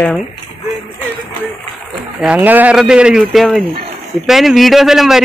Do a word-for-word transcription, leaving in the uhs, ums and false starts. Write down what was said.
ഞങ്ങൾ വേറെ എന്തെങ്കിലും ഷൂട്ട് ചെയ്യാൻ പറ്റി. ഇപ്പൊ അതിന് വീഡിയോസ് എല്ലാം വരും.